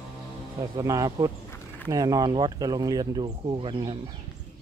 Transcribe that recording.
ศาสนาพุทธแน่นอนวัดกับโรงเรียนอยู่คู่กันครับ